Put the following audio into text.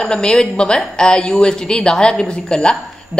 මේ වෙද්දි මම USDT 10ක් ඩිපොසිට් කරලා.